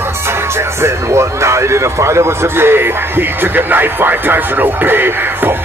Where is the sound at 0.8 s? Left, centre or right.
Right.